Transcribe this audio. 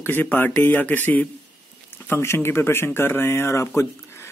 किसी पार्टी या किसी फंक्शन की प्रिपरेशन कर रहे हैं और आपको।